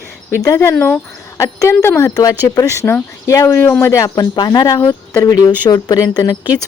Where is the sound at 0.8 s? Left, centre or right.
Left.